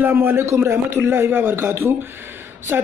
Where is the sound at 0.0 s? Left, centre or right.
Right.